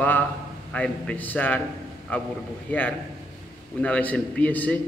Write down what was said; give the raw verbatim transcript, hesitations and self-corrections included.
Va a empezar a burbujear. Una vez empiece,